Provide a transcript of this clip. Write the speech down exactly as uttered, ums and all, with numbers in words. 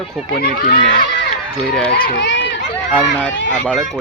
ખોખોની ટીમને જોઈ રહ્યા છે. આવનાર આ બાળકો.